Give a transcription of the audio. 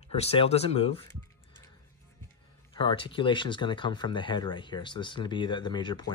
Her sail doesn't move. Her articulation is going to come from the head right here. So this is going to be the major point.